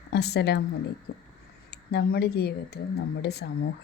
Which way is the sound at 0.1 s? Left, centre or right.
Left.